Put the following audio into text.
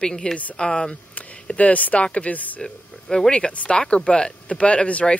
His the stock of his, what do you got, stock or butt? The butt of his rifle.